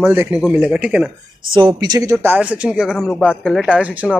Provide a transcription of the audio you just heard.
देखने को मिलेगा, ठीक है ना। सो पीछे की जो टायर सेक्शन की अगर हम लोग बात कर ले, टायर सेक्शन।